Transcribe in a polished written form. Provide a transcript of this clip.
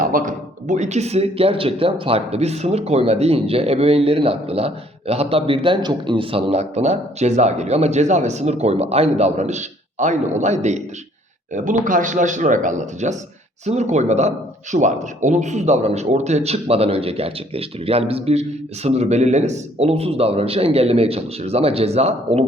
Bakın bu ikisi gerçekten farklı. Bir sınır koyma deyince ebeveynlerin aklına, hatta birden çok insanın aklına ceza geliyor. Ama ceza ve sınır koyma aynı davranış, aynı olay değildir. Bunu karşılaştırarak anlatacağız. Sınır koymada şu vardır. Olumsuz davranış ortaya çıkmadan önce gerçekleştirilir. Yani biz bir sınır belirleriz, olumsuz davranışı engellemeye çalışırız. Ama ceza olumsuz